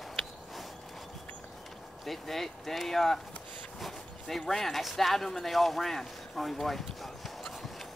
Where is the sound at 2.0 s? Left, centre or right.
Centre.